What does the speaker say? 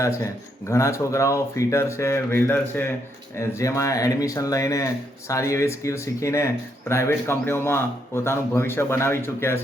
છે. ઘણા છોકરાઓ ફિટર છે, વેલ્ડર છે, જેમાં એડમિશન લઈને સારી એવી સ્કિલ શીખીને પ્રાઇવેટ કંપનીઓમાં પોતાનું ભવિષ્ય બનાવી ચૂક્યા છે.